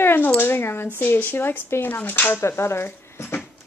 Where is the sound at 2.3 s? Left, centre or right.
Left.